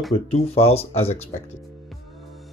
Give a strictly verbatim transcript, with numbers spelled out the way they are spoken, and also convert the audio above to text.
With two files as expected.